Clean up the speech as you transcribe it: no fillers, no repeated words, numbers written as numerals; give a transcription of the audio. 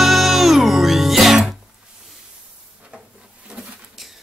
Yeah!